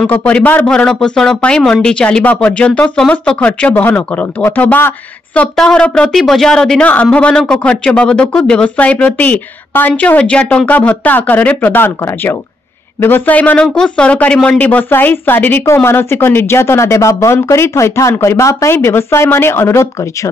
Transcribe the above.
ପରିବାର ଭରଣ ପୋଷଣ ପାଇଁ ମଣ୍ଡି ଚାଲିବା ପର୍ଯ୍ୟନ୍ତ ସମସ୍ତ ଖର୍ଚ୍ଚ ବହନ କରନ୍ତୁ ଅଥବା ସପ୍ତାହର ପ୍ରତି ବଜାର ଦିନ ଆମ୍ଭମାନଙ୍କ ଖର୍ଚ୍ଚ ବାବଦକୁ ବ୍ୟବସାୟୀ ପ୍ରତି 5000 ଟଙ୍କା ଭତ୍ତା ଆକାରରେ ପ୍ରଦାନ କରାଯାଉ। ବ୍ୟବସାୟୀମାନଙ୍କୁ ସରକାରୀ ମଣ୍ଡି ବସାଇ ଶାରୀରିକ ଓ ମାନସିକ ନିର୍ଯାତନା ଦେବା ବନ୍ଦ କରି ଥଇଥାନ କରିବା ପାଇଁ ବ୍ୟବସାୟୀମାନେ ଅନୁରୋଧ କରିଛନ୍ତି।